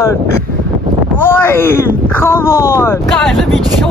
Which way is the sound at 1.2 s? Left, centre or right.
Centre.